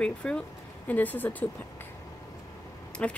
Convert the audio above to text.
Grapefruit, and this is a 2-pack. I've